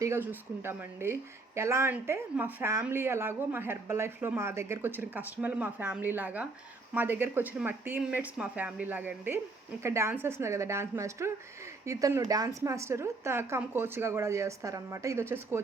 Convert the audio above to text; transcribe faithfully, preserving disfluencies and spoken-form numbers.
హ్యాపీగా చూసుకుంటామండి. ఎలా అంటే మా ఫ్యామిలీ ఎలాగో మా హెర్బల్ లైఫ్లో మా దగ్గరకు వచ్చిన కస్టమర్లు మా ఫ్యామిలీ లాగా, మా దగ్గరకు వచ్చిన మా టీమ్మేట్స్ మా ఫ్యామిలీ లాగా అండి. ఇంకా డాన్సర్స్ ఉన్నారు కదా, డ్యాన్స్ మాస్టర్, ఇతను dance master come కోచ్గా కూడా చేస్తారనమాట. ఇది వచ్చేసి కోచ్.